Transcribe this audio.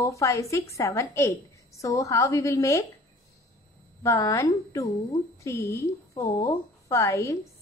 5, 6, 7, 8. So how we will make? 1, 2, 3, 4, 5,